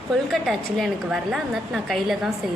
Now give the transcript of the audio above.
கொழுக்கட்டை actually எனக்கு வரல, அதனால நான் கையில் தான் செய்கிறேன்.